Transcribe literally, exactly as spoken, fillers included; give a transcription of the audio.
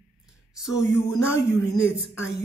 So you will now urinate and.